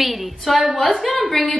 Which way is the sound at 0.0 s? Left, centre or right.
Centre.